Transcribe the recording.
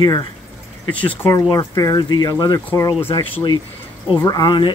Here, it's just Coral Warfare. The leather coral was actually over on it.